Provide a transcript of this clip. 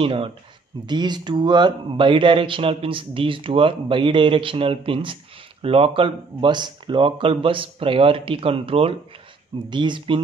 These two are bidirectional pins. These two are bidirectional pins. Local bus priority control. These pins.